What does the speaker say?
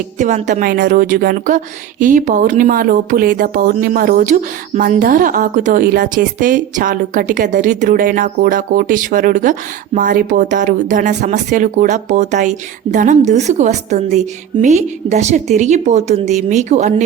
శక్తివంతమైన రోజు కనుక ఈ పౌర్ణిమలోపు లేదా పౌర్ణిమ రోజు మందార ఆకుతో ఇలా చేస్తే చాలు, కటిక దరిద్రుడైనా కూడా కోటీశ్వరుడుగా మారిపోతారు. ధన సమస్యలు కూడా పోతాయి, ధనం దూసుకు వస్తుంది, మీ దశ తిరిగిపోతుంది, మీకు అన్ని.